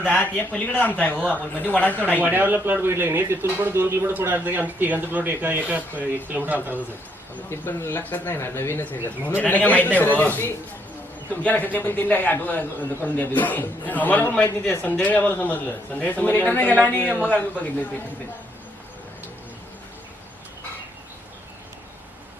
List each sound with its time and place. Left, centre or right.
0.6 s a man's voice: left
2.2 s speech: right
7.5 s speech: left
9.0 s a man's voice: left